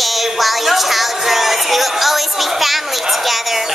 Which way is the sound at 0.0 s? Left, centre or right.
Centre.